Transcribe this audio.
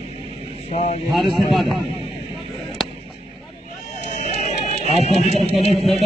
हारिस ने बाद।